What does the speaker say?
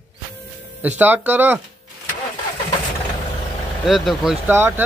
Start करो। ये देखो स्टार्ट है।